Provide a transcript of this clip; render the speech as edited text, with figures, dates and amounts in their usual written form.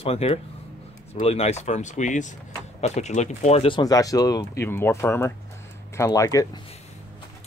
One here, it's a really nice firm squeeze. That's what you're looking for. This one's actually a little even more firmer. Kind of like it.